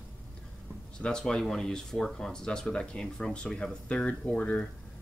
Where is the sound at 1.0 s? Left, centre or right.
Centre.